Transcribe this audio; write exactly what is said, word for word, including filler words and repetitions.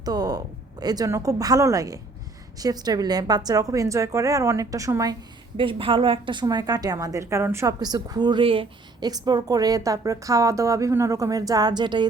তো এই জন্য খুব ভালো লাগে শেফস টেবিলে, বাচ্চারা খুব এনজয় করে আর অনেকটা সময় বেশ ভালো একটা সময় কাটে আমাদের, কারণ সব কিছু ঘুরে এক্সপ্লোর করে তারপরে খাওয়া দাওয়া বিভিন্ন রকমের যার যেটা।